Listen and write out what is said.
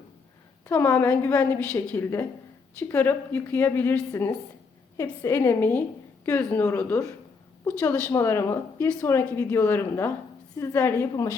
Tamamen güvenli bir şekilde çıkarıp yıkayabilirsiniz. Hepsi el emeği, göz nurudur. Bu çalışmalarımı bir sonraki videolarımda sizlerle yapım